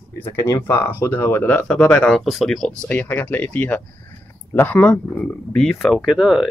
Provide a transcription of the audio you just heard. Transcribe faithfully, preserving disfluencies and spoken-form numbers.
إذا كان ينفع اخدها ولا لا، فببعد عن القصة دي خالص. اي حاجة هتلاقي فيها لحمه beef أو كده.